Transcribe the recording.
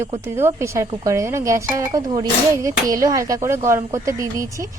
করতে দেবো প্রেশার কুকারে। যেন গ্যাসটা দেখো ধরিয়ে নিয়ে এদিকে তেলও হালকা করে গরম করতে দিয়ে দিয়েছি।